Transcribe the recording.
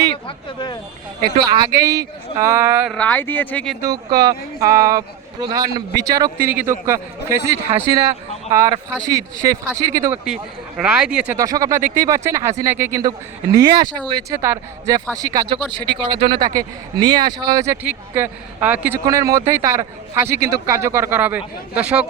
একটু আগেই রায় দিয়েছে কিন্তু প্রধান বিচারক, তিনি কিন্তু ফ্যাসিস্ট হাসিনা আর ফাঁসির, সেই ফাঁসির কিন্তু একটি রায় দিয়েছে। দর্শক, আপনারা দেখতেই পাচ্ছেন হাসিনাকে কিন্তু নিয়ে আসা হয়েছে, তার যে ফাঁসি কার্যকর সেটি করার জন্য তাকে নিয়ে আসা হয়েছে। ঠিক কিছুক্ষণের মধ্যেই তার ফাঁসি কিন্তু কার্যকর করা হবে। দর্শক।